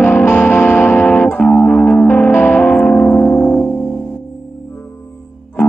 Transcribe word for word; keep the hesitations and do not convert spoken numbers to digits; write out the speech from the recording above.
(no speech)